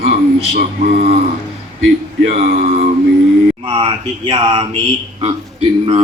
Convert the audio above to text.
Buddhaṃ samādiyāmi. Samādiyāmi. Adinnā.